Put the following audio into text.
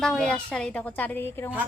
হয়ে আসছে। আর এই দেখো চারিদিকে কিরকম।